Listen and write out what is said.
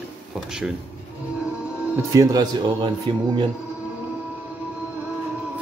Boah, schön. Mit 34 Euro rein, 4 Mumien.